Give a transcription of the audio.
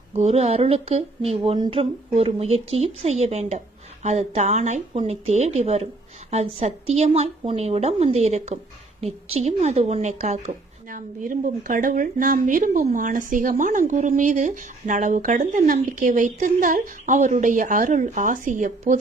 குரு அருளுக்கு நீ ஒன்றும் ஒரு முயற்சியும் செய்ய வேண்டாம். அது தானாய் உன்னை தேடி வரும். அது சத்தியமாய் உன்னை உடன் வந்து இருக்கும். நிச்சயம் அது உன்னை காக்கும். நாம் விரும்பும் கடவுள், நாம் விரும்பும் மானசீகமான குரு மீது நளவு கடந்த நம்பிக்கை வைத்திருந்தால் அவருடைய அருள் ஆசி எப்போதும்.